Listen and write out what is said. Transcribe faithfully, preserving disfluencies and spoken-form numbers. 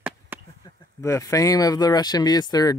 The fame of the Russian bees, they're a